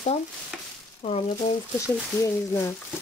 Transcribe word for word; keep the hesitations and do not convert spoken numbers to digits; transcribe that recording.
Там? А, у меня, по-моему, в кошельке, я не знаю.